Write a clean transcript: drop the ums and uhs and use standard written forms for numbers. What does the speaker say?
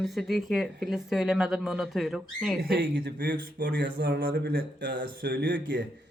Birisi diyor ki Filiz söylemedin mi unutuyoruz. Neyse. Hey gidi büyük spor yazarları bile söylüyor ki.